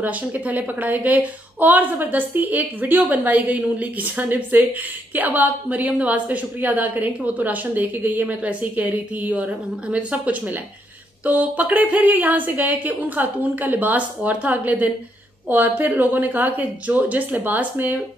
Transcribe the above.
Ration के थैले पकड़ाए गए और ज़बरदस्ती एक वीडियो बनवाई गई नून लीग की जानिब से कि अब आप मरियम नवाज का शुक्रिया अदा करें कि वो तो राशन दे के गई है, मैं तो ऐसे ही कह रही थी और हमें तो सब कुछ मिला है। तो पकड़े फिर ये यहाँ से गए कि उन खातून का लिबास और था अगले दिन, और फिर लोगों ने कहा कि जो जिस लिबास में।